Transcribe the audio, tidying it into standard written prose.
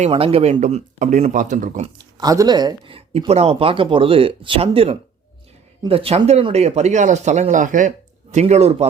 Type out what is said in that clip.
வணங்க வேண்டும் அப்படின்னு பார்த்துட்டு இருக்கோம். அதில் இப்போ நாம் பார்க்க போகிறது சந்திரன். இந்த சந்திரனுடைய பரிகார ஸ்தலங்களாக திங்களூர்.